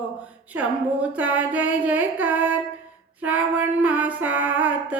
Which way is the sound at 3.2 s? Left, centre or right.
Centre.